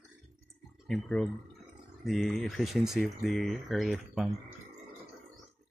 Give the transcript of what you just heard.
improve the efficiency of the airlift pump.